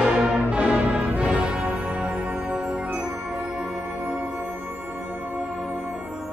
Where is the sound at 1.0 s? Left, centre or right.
Right.